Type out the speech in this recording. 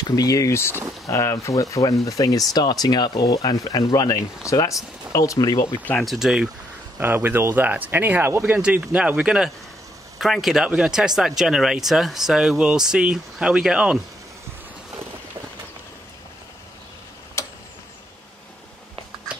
Can be used for when the thing is starting up and running. So that's ultimately what we plan to do with all that. Anyhow, what we're going to do now, we're going to crank it up, we're going to test that generator, so we'll see how we get on.